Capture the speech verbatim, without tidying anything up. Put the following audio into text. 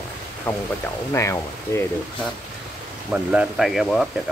Không có chỗ nào mà chê được hết. Mình lên tay ra bóp cho các.